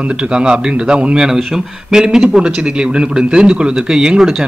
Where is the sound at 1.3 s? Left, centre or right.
Centre.